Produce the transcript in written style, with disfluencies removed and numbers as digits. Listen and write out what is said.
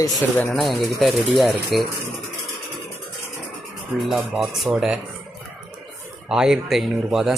வேணும்னா எங்ககிட்ட ரெடியாக இருக்குது. ஃபுல்லாக பாக்ஸோட 1500 ரூபா தான்.